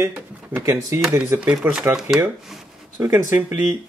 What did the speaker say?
We can see there is a paper stuck here, so we can simply